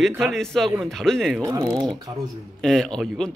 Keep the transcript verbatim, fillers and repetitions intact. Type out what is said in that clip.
오리엔탈리스하고는 다르네요. 뭐. 가로줄, 가로줄. 예, 어 이건.